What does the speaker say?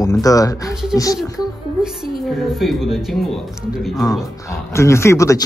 我们的，但是这个是跟呼吸有。这是肺部的经络从这里经过啊，就你肺部的。